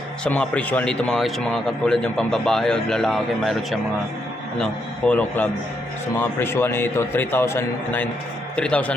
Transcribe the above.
Sa mga presyohan dito mga guys, yung mga katulad ng pambabae o lalaki, mayroon siya mga ano, polo club. Sa mga presyohan nito, 3,009 3,000.